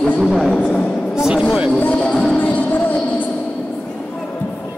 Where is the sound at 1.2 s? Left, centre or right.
Centre.